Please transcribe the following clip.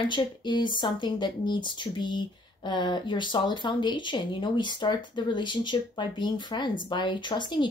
Friendship is something that needs to be your solid foundation. You know, we start the relationship by being friends, by trusting